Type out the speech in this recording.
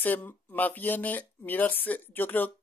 Más viene mirarse, yo creo.